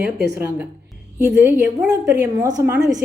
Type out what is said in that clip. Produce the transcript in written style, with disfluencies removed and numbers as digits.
பேசுகிறாங்க. இது எவ்வளோ பெரிய மோசமான விஷயம்.